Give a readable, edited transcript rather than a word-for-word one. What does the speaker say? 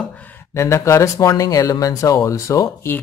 then the corresponding elements are also equal.